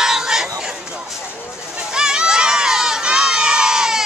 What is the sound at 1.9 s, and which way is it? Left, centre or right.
Crowd, centre.